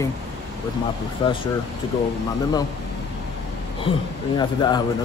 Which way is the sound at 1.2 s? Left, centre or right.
Centre.